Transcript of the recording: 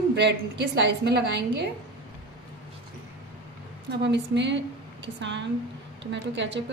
Bread के slice में लगाएंगे। अब हम इसमें किसान टोमेटो केचप।